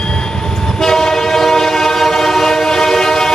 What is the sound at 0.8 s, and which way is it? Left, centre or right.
Train, centre.